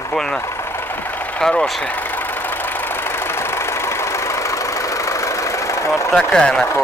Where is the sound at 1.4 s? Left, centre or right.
Centre.